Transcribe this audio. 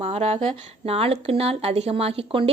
மாறாக நாளுக்கு நாள் அதிகமாகிக் கொண்டே.